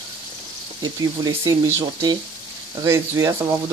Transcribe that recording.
Et puis vous laissez mijoter, réduire. Ça va vous